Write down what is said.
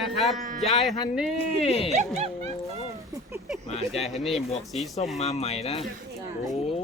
นะครับยายฮันนี่ มายายฮันนี่หมวกสีส้มมาใหม่นะโอ้